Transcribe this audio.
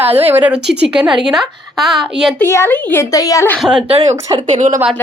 కాదు. ఎవరైనా వచ్చి చికెన్ అడిగినా ఎంత ఇవ్వాలి, ఎంత ఇవ్వాలి అని అంటాడు. ఒకసారి తెలుగులో మాట్లాడు.